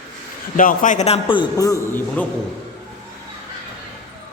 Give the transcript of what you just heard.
ดอกไฟก็ดำปื้อปื้ออยู่ เบิ่งดูพู้น